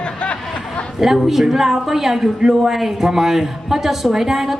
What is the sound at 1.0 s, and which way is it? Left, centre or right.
A woman's voice, centre.